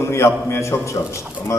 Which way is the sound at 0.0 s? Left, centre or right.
Left.